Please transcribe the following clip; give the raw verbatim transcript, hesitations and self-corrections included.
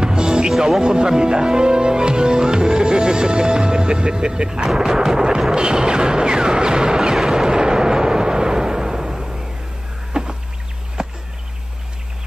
Ikaw ang kontrabida.